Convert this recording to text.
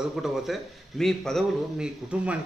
చదువుకుంటూ పోతే మీ పదవులు మీ కుటుంబానికి.